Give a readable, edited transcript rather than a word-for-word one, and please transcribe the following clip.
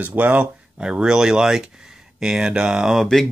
As well. I really like. And I'm a big